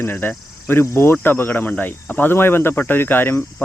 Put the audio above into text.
ഒരു ബോട്ട് അപകടമുണ്ടായി. അപ്പോൾ അതുമായി ബന്ധപ്പെട്ട ഒരു കാര്യം.